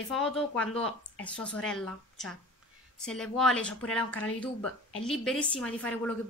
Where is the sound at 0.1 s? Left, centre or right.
Centre.